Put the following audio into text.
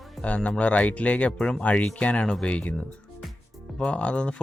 നമ്മൾ റൈറ്റിലേക്ക് എപ്പോഴും അഴിക്കാനാണ് ഉപയോഗിക്കുന്നത്. അപ്പോൾ അതൊന്ന്.